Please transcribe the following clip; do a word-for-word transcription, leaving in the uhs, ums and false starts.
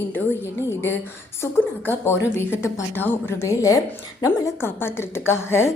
இந்தோ என்ன இது, சுகுணாக்கா போகிற வேகத்தை பார்த்தா ஒரு வேளை நம்மளை காப்பாத்துறதுக்காக.